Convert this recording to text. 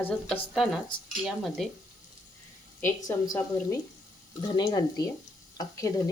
भाजत असतानाच यामध्ये 1 चमचाभर मी धने घालते, अख्खे धने.